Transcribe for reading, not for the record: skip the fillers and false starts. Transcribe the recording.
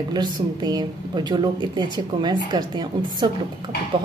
Regular सुनते हैं और जो लोग इतने अच्छे कमेंट्स करते हैं, उन सब लोगों का भी बहुत।